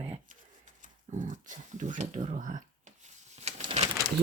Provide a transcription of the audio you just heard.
От, дуже дорога.